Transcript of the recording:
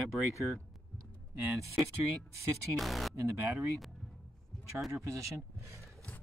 Breaker and 15 in the battery charger position.